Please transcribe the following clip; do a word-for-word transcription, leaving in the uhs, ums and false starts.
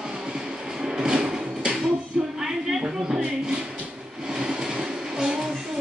Post I'm dead crossing.